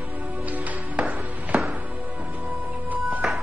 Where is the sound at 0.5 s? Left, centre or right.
Right.